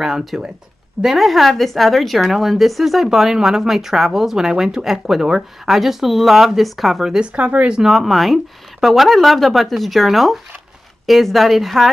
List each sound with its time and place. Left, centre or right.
0.0 s a woman's voice: centre
7.3 s speech: right
7.8 s speech: centre